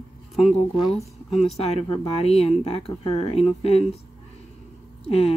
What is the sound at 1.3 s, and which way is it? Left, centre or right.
Speech, centre.